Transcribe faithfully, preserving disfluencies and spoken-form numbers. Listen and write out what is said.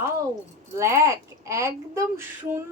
Black, একদম সুন্দর।